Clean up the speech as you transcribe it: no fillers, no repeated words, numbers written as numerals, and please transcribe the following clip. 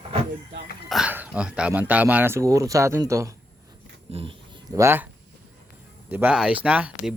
Oh, tamang-tama na siguro sa atin to. Diba? Diba? Ayos na.